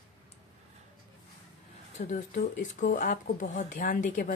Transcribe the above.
तो दोस्तों इसको आपको बहुत ध्यान दे के।